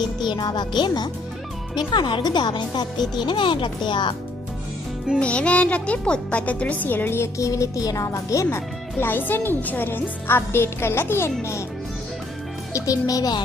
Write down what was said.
තියෙනවා වගේම මේක අනර්ඝ ධාවන තත්ත්වයේ තියෙන වෑන් රථයක්. මේ වෑන් රථයේ පොත්පත් ඇතුළු සියලු ලියකියවිලි තියෙනවා වගේම licence insurance update කරලා තියෙන්නේ. ඉතින් මේ වෑන්